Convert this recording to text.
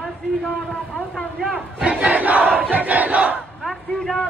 စီတော်ခေါင်းဆောင်များ ချက်ချင်းလွှတ် ချက်ချင်းလွှတ်။ မစီတော်။